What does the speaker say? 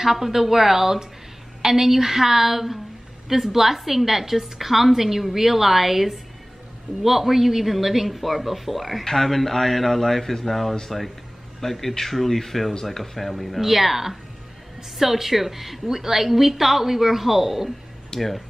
Top of the world, and then you have this blessing that just comes and you realize, what were you even living for before? Having Aya in our life is now, it's like it truly feels like a family now. Yeah, so true. We thought we were whole. Yeah.